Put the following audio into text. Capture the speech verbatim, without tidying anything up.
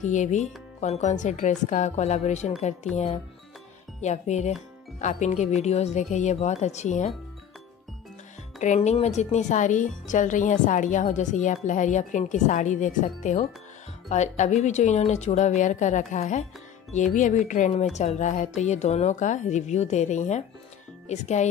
ये भी कौन कौन से ड्रेस का कोलाबोरेशन करती हैं या फिर आप इनके वीडियोस देखें, ये बहुत अच्छी हैं। ट्रेंडिंग में जितनी सारी चल रही हैं साड़ियाँ हो, जैसे ये आप लहरिया प्रिंट की साड़ी देख सकते हो। और अभी भी जो इन्होंने चूड़ा वेयर कर रखा है ये भी अभी ट्रेंड में चल रहा है, तो ये दोनों का रिव्यू दे रही हैं। इसका।